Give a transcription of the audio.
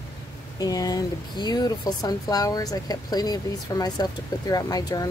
And beautiful sunflowers. I kept plenty of these for myself to put throughout my journal.